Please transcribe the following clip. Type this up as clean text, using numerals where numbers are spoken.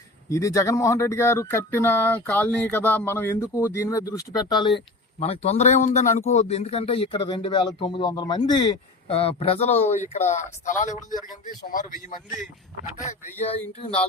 ఇది జగన్మోహన్ రెడ్డి గారు కట్టిన కాలనీ కదా, మనం ఎందుకు దీని మీద దృష్టి పెట్టాలి, మనకు తొందర ఏముందని అనుకోవద్దు. ఎందుకంటే ఇక్కడ 2900 మంది ప్రజలు ఇక్కడ స్థలాలు ఇవ్వడం జరిగింది. సుమారు 1000 మంది, అంటే 1000 ఇంటూ 4.